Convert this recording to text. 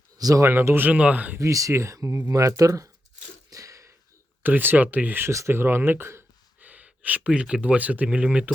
Загальна довжина вісі метр, 30-й шестигранник, шпильки 20 мм.